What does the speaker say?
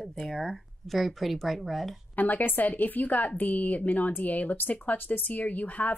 There. Very pretty bright red. And like I said, if you got the Minaudière lipstick clutch this year, you have